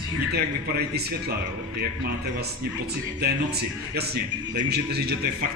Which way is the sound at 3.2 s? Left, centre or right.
Right.